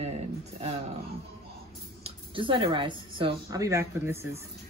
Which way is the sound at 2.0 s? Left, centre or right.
Centre.